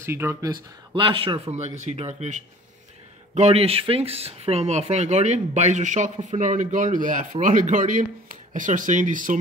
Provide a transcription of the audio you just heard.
Darkness, Last Shark from Legacy Darkness, Guardian Sphinx from Pharaonic Guardian, Bisor Shock from Pharaonic Guardian, Pharaonic Guardian. I start saying these so